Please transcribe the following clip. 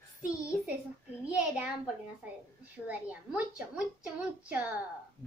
Si se suscribieran, porque nos ayudaría mucho, mucho, mucho.